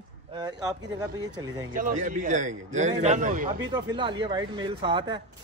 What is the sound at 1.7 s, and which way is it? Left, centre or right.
A man's voice, right.